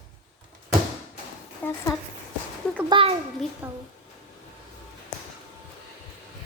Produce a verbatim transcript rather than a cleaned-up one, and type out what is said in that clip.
นะครับนี่ก็บ้านของพี่เปา